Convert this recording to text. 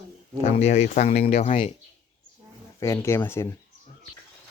ฝั่งเดียว อีกฝั่งหนึ่งเดี๋ยวให้แฟนแกมาเซ็น